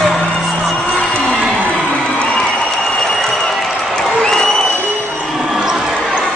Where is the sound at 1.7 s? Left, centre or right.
Left.